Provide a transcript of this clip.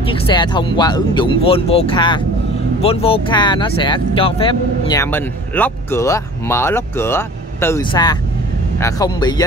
Chiếc xe thông qua ứng dụng Volvo Car. Volvo Car nó sẽ cho phép nhà mình lóc cửa, mở lóc cửa từ xa, không bị giới.